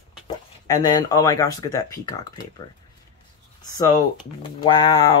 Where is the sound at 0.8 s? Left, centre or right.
Centre.